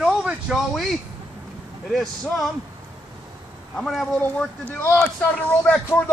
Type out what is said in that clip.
Over, Joey. It is some. I'm gonna have a little work to do. Oh, it started to roll back toward the